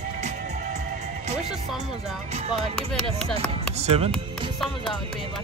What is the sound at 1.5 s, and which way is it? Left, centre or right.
Music, centre.